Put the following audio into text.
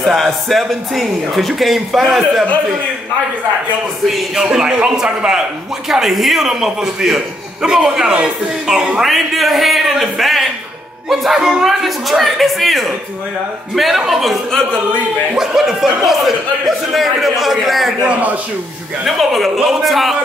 Size 17, because you can't even find 17. The ugliest Nikes I ever seen ever. Like, I'm talking about what kind of heel them motherfuckers is. Them motherfuckers got a reindeer head in the back. What type of running track this is? Man, them motherfuckers ugly, man. What the fuck? What's the name of them ugly ass grandma shoes you got? Them motherfuckers low top.